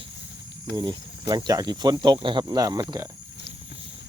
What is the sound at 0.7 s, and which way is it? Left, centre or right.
Speech, centre.